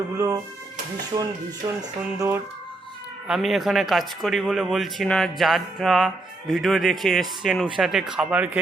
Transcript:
এগুলো ভীষণ ভীষণ সুন্দর। আমি এখানে কাজ করি বলে বলছি না, যারা ভিডিও দেখে এসছেন উষাতে খাবার খেয়ে।